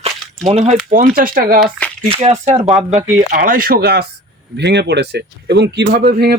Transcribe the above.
মনে হয় 50টা গাছ টিকে আছে, আর বাদ বাকি 250 গাছ ভেঙে পড়েছে। এবং কিভাবে ভেঙে